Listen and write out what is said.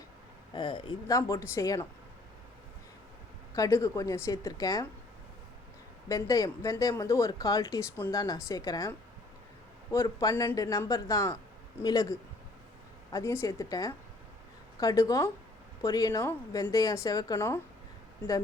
இதுதான் போட்டு செய்யணும். கடுகு கொஞ்சம் சேர்த்துருக்கேன். வெந்தயம் வந்து ஒரு 1/4 டீஸ்பூன் தான் நான் சேர்க்குறேன். ஒரு 12 நம்பர் தான் மிளகு, அதையும் சேர்த்துட்டேன். கடுகும் பொரியணும், வெந்தயம் செவக்கணும். இந்த.